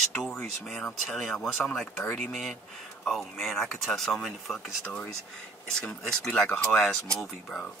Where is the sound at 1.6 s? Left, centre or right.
Centre.